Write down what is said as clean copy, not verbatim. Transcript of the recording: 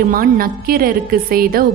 பெருமான் நக்கீரருக்கு செய்த.